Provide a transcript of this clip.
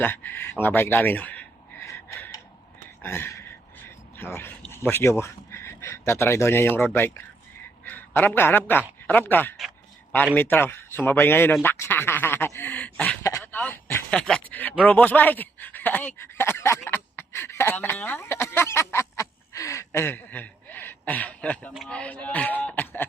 Mga bike namin. Oh. Ah. Oh. Boss Joe, tatry daw niya yung road bike. Harap ka, harap ka, harap ka. Pare Mitra, sumabay ngayon. Oh. Naks. Bro, boss bike. Tama na naman. Sa mga wala.